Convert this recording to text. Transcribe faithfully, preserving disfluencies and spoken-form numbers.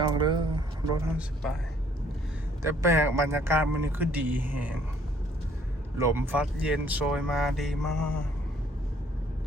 น้องเด้อรถห้าสิบไป แต่แปลกบรรยากาศมันนี่คือดีแหง ลมฟัดเย็นโซยมาดีมาก